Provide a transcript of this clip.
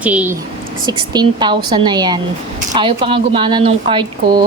K. 16,000 na yan. Ayaw pa nga gumana nung card ko.